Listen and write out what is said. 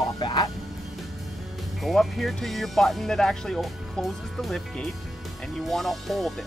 Off at. Go up here to your button that actually closes the lift gate, and you want to hold it.